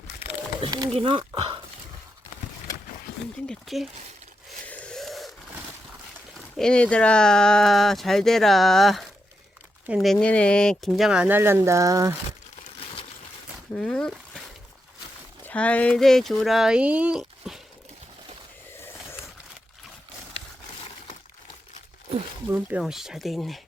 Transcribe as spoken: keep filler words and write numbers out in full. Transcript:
생기나? 안 생겼지? 얘네들아, 잘 되라. 내년에 김장 안 할란다. 응? 잘 돼주라이. 물음병 없이 잘 돼 있네.